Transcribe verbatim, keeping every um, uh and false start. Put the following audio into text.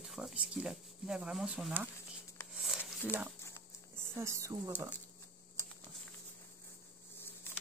Fois, puisqu'il a, il a vraiment son arc. Là, ça s'ouvre.